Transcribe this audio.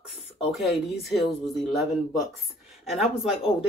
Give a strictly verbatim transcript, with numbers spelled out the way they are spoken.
Okay, these heels was eleven bucks. And I was like, oh,